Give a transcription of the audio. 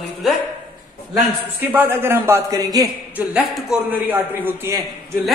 To the lungs. उसके बाद अगर हम बात करेंगे जो left coronary artery होती है, जो।